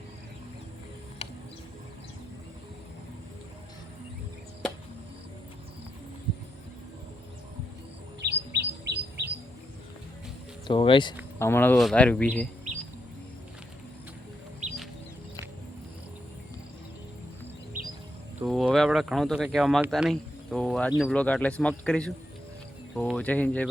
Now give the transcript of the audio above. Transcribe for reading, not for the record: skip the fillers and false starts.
તો ગાઈસ, હમણાં તો તાર ઊભી છે. તો હવે આપણે ઘણું તો કંઈ કહેવા માગતા નહીં, તો આજનો બ્લોગ આટલે સમાપ્ત કરીશું. તો જય હિન્દ, જય.